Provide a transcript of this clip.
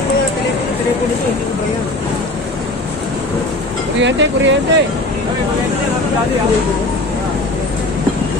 Telepono ito, hindi ko ba yan? Kuryente, kuryente.